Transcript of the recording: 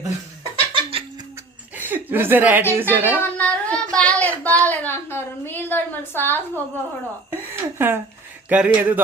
చూసారా, యాడ్ చూసారా? ఉన్నారు, బాగాలేదు బాగాలేదు అంటున్నారు. మీతో మళ్ళీ సాస్ పోకూడదు. కర్రీ ఏదో.